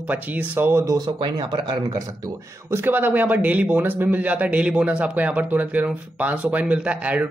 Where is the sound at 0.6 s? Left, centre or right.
Right.